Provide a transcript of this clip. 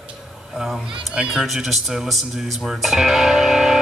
I encourage you just to listen to these words.